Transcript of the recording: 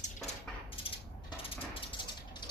(no speech)